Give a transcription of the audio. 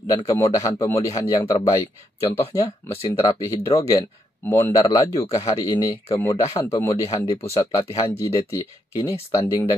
Dan kemudahan pemulihan yang terbaik. Contohnya, mesin terapi hidrogen. Mondar laju ke hari ini, kemudahan pemulihan di pusat latihan JDT kini standing.